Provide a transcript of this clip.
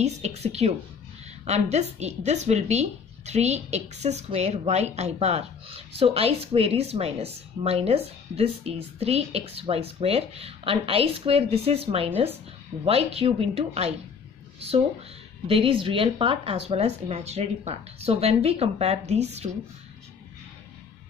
Is x cube, and this will be 3x square y I bar. So I square is minus, minus this is 3xy square, and I square this is minus y cube into I. So there is real part as well as imaginary part. So when we compare these two,